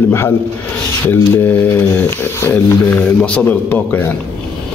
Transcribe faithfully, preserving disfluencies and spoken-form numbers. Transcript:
محل ال- ال- المصادر الطاقة يعني.